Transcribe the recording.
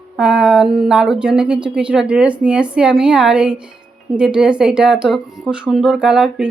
নাড়ুর জন্য কিন্তু কিছুটা ড্রেস নিয়ে এসেছি আমি। আর এই যে ড্রেস, এইটা তো খুব সুন্দর কালার, পিঙ্ক।